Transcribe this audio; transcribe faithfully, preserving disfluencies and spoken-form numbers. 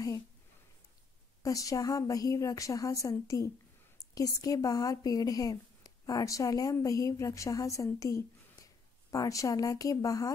है। कस्याः बहिः वृक्षाः सन्ति? किसके बाहर पेड़ है? पाठशालायां बहिः वृक्षाः सन्ति। पाठशाला के बाहर।